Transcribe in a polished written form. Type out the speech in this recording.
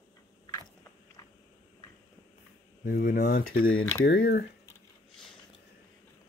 Moving on to the interior.